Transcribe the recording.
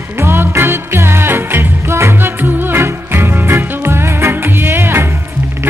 Walk good God, gonna tour the world, yeah.